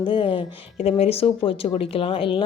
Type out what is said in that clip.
இதேமாரி சூப்பு வச்சு குடிக்கலாம். இல்லைனா.